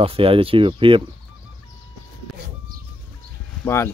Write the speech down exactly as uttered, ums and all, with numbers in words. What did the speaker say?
ដោះស្រាយជីវភាព។ បាទ។